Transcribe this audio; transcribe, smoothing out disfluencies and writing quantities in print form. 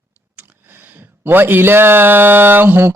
ওয়া ইলাহুকুম।